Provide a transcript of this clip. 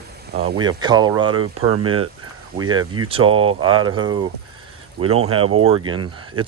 We have Colorado permit. We have Utah, Idaho. We don't have Oregon.